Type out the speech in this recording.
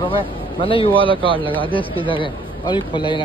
मैंने यू वाला कार्ड लगा दिया इसकी जगह और ये खुला ही ना।